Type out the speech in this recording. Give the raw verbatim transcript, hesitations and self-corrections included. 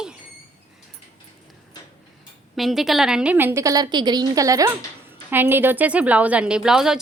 మెంతి కలర్ అండి. మెంతి కలర్కి green colour. And ఇది వచ్చేసి బ్లౌజ్ అండి. బ్లౌజ్.